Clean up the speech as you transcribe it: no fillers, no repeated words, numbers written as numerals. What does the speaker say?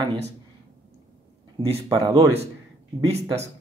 Disparadores, vistas.